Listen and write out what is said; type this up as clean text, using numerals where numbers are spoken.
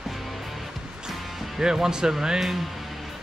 Yeah, 117.